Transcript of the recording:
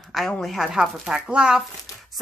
I only had half a pack left.